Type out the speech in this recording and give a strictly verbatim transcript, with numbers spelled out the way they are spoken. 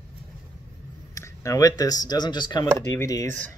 Now with this, it doesn't just come with the D V Ds.